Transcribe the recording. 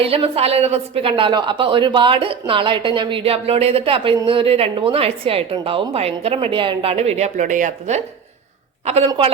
അയില മസാലയുടെ റെസിപ്പി കണ്ടാലോ? അപ്പോൾ ഒരുപാട് നാളായിട്ട് ഞാൻ വീഡിയോ അപ്ലോഡ് ചെയ്തിട്ട്, അപ്പോൾ ഇന്ന് ഒരു 2-3 ആഴ്ചയായിട്ടുണ്ടാവും. ഭയങ്കര മടിയായതുകൊണ്ടാണ് വീഡിയോ അപ്ലോഡ് ചെയ്യാത്തത്. അപ്പോൾ നമുക്ക്